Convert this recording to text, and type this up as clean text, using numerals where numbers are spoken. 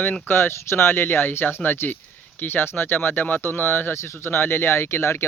नवीन सूचना आलेली आहे शासनाची, की शासनाच्या माध्यमातून अशी सूचना आलेली आहे की लाडक्या.